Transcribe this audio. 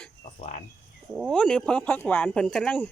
ผักหวาน โอ้ นี่เพิ่นผักหวานเพิ่นกำลัง